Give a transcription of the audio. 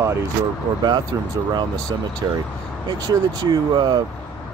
Potties or bathrooms around the cemetery. Make sure that you